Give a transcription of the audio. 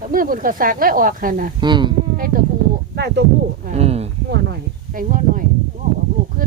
มือบุญเขาสากเลยออกหั่นน่ะ อืม ได้ตัวผู้ ได้ตัวผู้ อืม งัวหน่อย ได้งัวน้อยงัวออกลูกขึ้น